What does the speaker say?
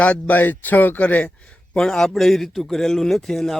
7 by 6 કરે, પણ આપણે એ રીતનું કરેલું નથી. અને